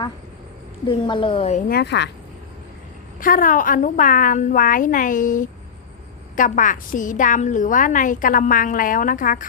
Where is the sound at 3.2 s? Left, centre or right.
Left.